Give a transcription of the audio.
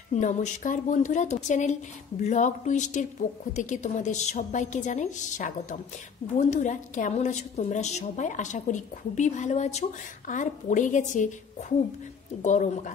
নমস্কার বন্ধুরা, তোমার চ্যানেল ব্লগ টুইস্টের পক্ষ থেকে তোমাদের সবাইকে জানাই স্বাগতম। বন্ধুরা, কেমন আছো তোমরা সবাই? আশা করি খুবই ভালো আছো। আর পড়ে গেছে খুব গরমকাল।